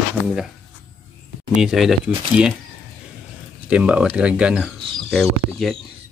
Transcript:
Alhamdulillah. Ni saya dah cuci. Tembak water gun lah, pakai water jet.